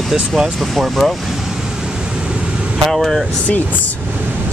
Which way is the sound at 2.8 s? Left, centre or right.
Centre.